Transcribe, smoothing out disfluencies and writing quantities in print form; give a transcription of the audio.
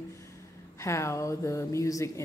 How the music